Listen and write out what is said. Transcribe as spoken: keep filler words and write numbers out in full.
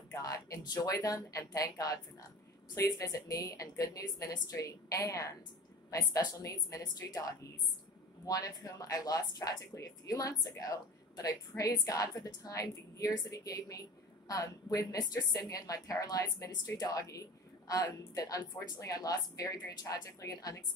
God. Enjoy them and thank God for them. Please visit me and Good News Ministry and my special needs ministry doggies, one of whom I lost tragically a few months ago, but I praise God for the time, the years that he gave me um, with Mister Simeon, my paralyzed ministry doggy, um, that unfortunately I lost very, very tragically and unexpectedly.